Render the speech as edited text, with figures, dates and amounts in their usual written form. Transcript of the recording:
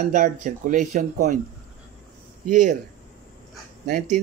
Standard circulation coin. Year 19.